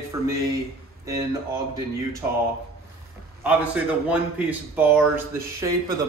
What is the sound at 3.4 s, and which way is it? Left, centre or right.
A man's voice, centre.